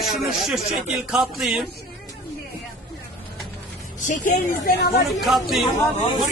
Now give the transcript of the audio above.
Şunu şu şekil katlayayım. Şekerinizden Bunu katlayayım.